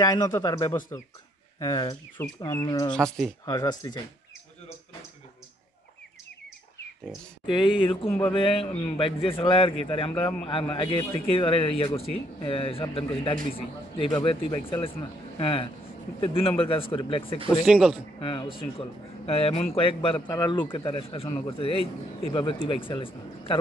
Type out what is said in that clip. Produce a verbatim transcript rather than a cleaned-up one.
আইনত তার ব্যবস্থা হোক। হ্যাঁ, সুখ- আমরা- শাস্তি। হ্যাঁ, শাস্তি চাই। ঠিক আছে। তো এই এরকমভাবে বাইক যে চালায় আর কি, তারে আমরা আম- আগে থেকেই তারে ইয়ে করছি, এ, সাবধান করছি, ডাক দিছি যে এইভাবে তুই বাইক চালাস না। হ্যাঁ, তো দুই নম্বর কাজ করে, ব্ল্যাক চেক করে। উচ্ছৃঙ্খল। হ্যাঁ, উচ্ছৃঙ্খল। এমন কয়েকবার পাড়ার লোককে তারা শাসন করছে, এই এইভাবে তুই বাইক চালাস না। কারণ।